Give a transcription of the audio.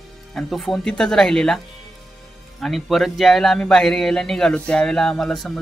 आणि तो फोन तिथंच राहिलेला. आणि परत ज्यावेळेला आम्ही बाहेर यायला निघालो त्यावेळेला आम्हाला समजलं.